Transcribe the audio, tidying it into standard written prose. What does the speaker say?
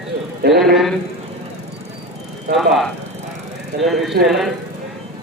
వెళ్ళండి మీరు. సాంబా వెళ్ళండి, విష్ణు వెళ్ళండి.